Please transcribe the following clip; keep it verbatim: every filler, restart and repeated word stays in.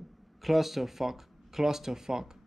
Clusterfuck, clusterfuck.